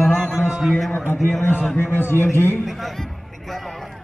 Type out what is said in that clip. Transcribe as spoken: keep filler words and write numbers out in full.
Mas G M, T M S, F M S, C M G.